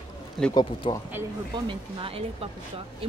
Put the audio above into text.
Elle est quoi pour toi? Elle répond maintenant, elle est quoi pour toi? Et